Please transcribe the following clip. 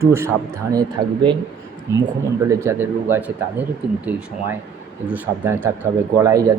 সাবধানে থাকবেন। মুখমণ্ডলের যাদের রোগ আছে তাদেরও কিন্তু এই সময় একটু সাবধানে থাকতে হবে। গলায় যাদের।